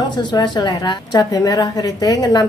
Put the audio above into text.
Sesuai selera. Cabai merah keriting 6